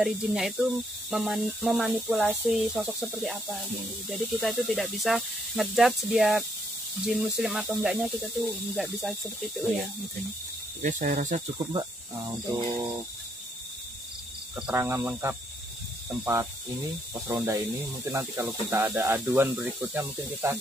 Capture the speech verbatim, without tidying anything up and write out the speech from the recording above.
Dari jinnya itu meman- memanipulasi sosok seperti apa gitu. Jadi kita itu tidak bisa ngejudge dia jin muslim atau enggaknya, kita tuh enggak bisa seperti itu ya. Oh, iya. Oke. Oke, saya rasa cukup, Mbak, uh, untuk keterangan lengkap tempat ini, pos ronda ini. Mungkin nanti kalau kita ada aduan berikutnya, mungkin kita.